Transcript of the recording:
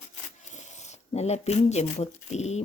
நல்லா பிஞ்சும் பொத்தி.